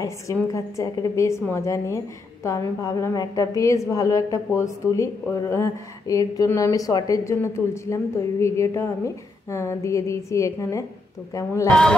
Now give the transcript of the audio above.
Ice cream খাচ্ছে একেবারে বেশ মজা নিয়ে। তো আমি ভাবলাম একটা বেশ ভালো একটা পোজ তুলি, এর জন্য আমি শর্টের জন্য তুলছিলাম। তো এই ভিডিওটাও আমি দিয়ে দিয়েছি এখানে। তো কেমন লাগছে?